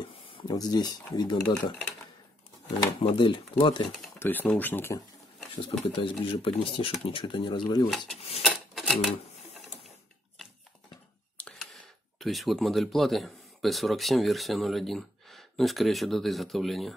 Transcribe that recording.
Вот здесь видно дата, модель платы, то есть наушники. Сейчас попытаюсь ближе поднести, чтобы ничего-то не развалилось. То есть вот модель платы P47 версия 0.1. Ну и скорее всего дата изготовления.